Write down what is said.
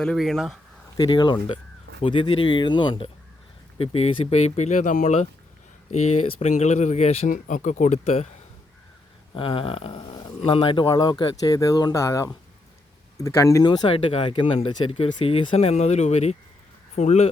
അതിൽ വീണ തിരികളുണ്ട്, പുതിയ തിരി വീഴുന്നുമുണ്ട്. ഈ PVC പൈപ്പിൽ നമ്മൾ ഈ സ്പ്രിങ്ക്ലർ ഇറിഗേഷൻ ഒക്കെ കൊടുത്ത് നന്നായിട്ട് വളമൊക്കെ ചെയ്തത് കൊണ്ടാകാം ഇത് കണ്ടിന്യൂസ് ആയിട്ട് കായ്ക്കുന്നുണ്ട്. ശരിക്കും ഒരു സീസൺ എന്നതിലുപരി ഫുള്ള്.